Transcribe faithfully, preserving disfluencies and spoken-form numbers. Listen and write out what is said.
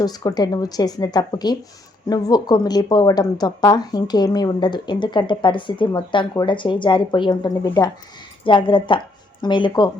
చూసుకుంటే నువ్వు చేసిన తప్పుకి నువ్వు కుమిలిపోవడం తప్ప ఇంకేమీ ఉండదు. ఎందుకంటే పరిస్థితి మొత్తం కూడా చేజారిపోయి ఉంటుంది బిడ్డ. జాగ్రత్త, మేలుకో.